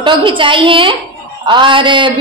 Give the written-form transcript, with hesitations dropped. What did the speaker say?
Photo खिंचाई है और।